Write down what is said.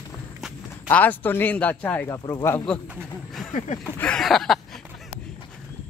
आज तो नींद अच्छा आएगा प्रभु आपको।